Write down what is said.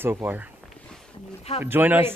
So far. Join us.